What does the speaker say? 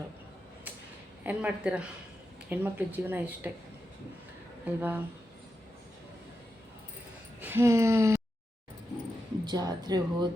ಏನು ಮಾಡ್ತೀರಾ, ಹೆಣ್ಮಕ್ಳ ಜೀವನ ಇಷ್ಟೇ ಅಲ್ವಾ? ಜಾತ್ರೆ ಹೋದ.